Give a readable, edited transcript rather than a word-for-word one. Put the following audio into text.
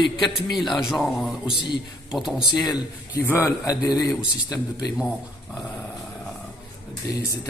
4000 agents aussi potentiels qui veulent adhérer au système de paiement des.